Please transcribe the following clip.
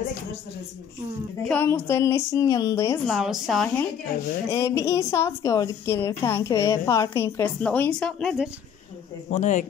Köy muhtarının eşinin yanındayız, Navruz Şahin. Evet. Bir inşaat gördük gelirken köye, parkın yukarısında. O inşaat nedir? Onu.